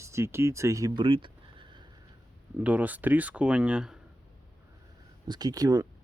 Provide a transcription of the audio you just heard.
Стійкий цей гібрид до розтріскування, наскільки він.